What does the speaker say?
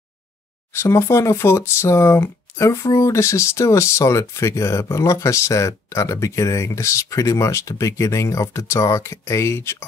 So my final thoughts are, overall this is still a solid figure, but like I said at the beginning, this is pretty much the beginning of the dark age